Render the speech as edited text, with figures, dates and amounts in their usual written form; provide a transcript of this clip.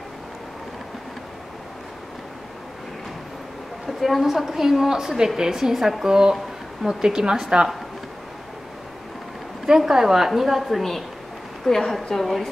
こちらの作品もすべて新作を持ってきました。前回は2月に福屋八丁堀。